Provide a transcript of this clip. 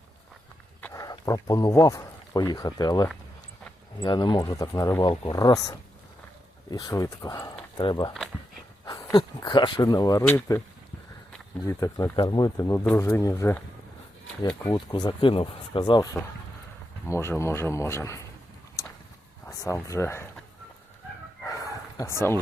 Пропонував поїхати, але я не можу так на рибалку раз і швидко. Треба каші наварити, діток накормити. Ну, дружині вже як вудку закинув, сказав, що може, може, може. А сам вже.